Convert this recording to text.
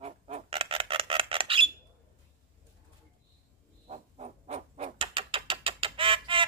(no speech)